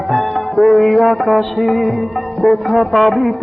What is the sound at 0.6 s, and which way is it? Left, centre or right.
Music, centre.